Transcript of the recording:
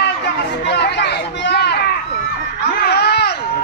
Jangan biar, jangan biar. Ambil.